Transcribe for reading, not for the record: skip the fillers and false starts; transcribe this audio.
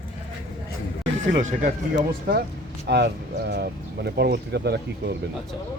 ছিল সেটা কি অবস্থা আর মানে পরবর্তীতে আপনারা কি করবেন? আচ্ছা।